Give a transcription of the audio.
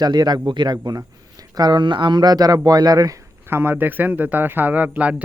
জ্বালিয়ে রাখবো কি রাখবো না। কারণ আমরা যারা ব্রয়লারের খামার দেখছেন, তো তারা সারা রাত লাইট।